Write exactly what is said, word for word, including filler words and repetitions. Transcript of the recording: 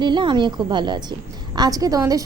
আমিও খুব ভালো আছি। আজকে তোমাদের।